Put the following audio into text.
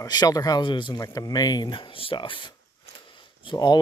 Shelter houses and like the main stuff. So all